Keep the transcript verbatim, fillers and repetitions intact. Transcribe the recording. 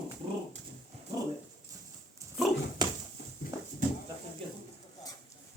Так,